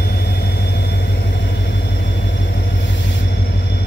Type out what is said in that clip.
(no speech)